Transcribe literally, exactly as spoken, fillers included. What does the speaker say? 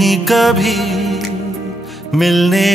कभी मिलने।